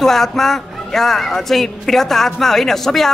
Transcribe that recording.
आत्मा या चाहिँ प्रेत आत्मा होइन, सबै।